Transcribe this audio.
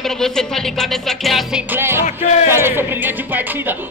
Pra você tá ligado, essa aqui é a Assembleia. Okay. Falou sobre linha de partida.